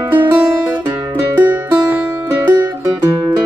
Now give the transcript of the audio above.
(no speech)